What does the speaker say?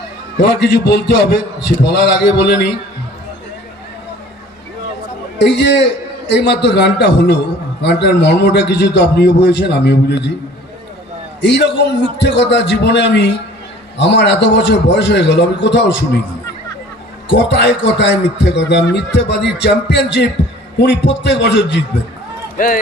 এবার কিছু বলতে হবে, সে বলার আগে বলে নি, এই যে এইমাত্র গানটা হলো, গানটার মর্মটা কিছু তো আপনিও বুঝেছেন, আমিও বুঝেছি। এইরকম মিথ্যে কথা জীবনে আমি, আমার এত বছর বয়স হয়ে গেল, আমি কোথাও শুনিনি। কথায় কথায় মিথ্যে কথা, মিথ্যেবাদীর চ্যাম্পিয়নশিপ উনি প্রত্যেক বছর জিতবেন।